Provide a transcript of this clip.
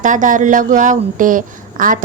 ఖాతాదారులుగా ఉంటే ఆ.